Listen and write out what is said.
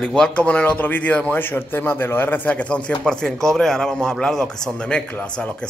Al igual como en el otro vídeo hemos hecho el tema de los RCA que son 100% cobre, ahora vamos a hablar de los que son de mezcla, o sea, los que